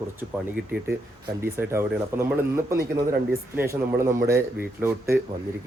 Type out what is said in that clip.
കുറച്ച് പണി കിട്ടിയിട്ട് 2 ദിവസമായിട്ട് അവിടെയാണ്. അപ്പോൾ നമ്മൾ ഇന്നിപ്പോൾ നിൽക്കുന്നത് 2 ദിവസത്തിന് ശേഷം നമ്മൾ നമ്മുടെ വീട്ടിലോട്ട് വന്നിരിക്കുകയാണ്.